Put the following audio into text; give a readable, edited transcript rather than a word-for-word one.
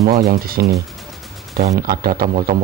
Yang di sini, dan ada tombol-tombol.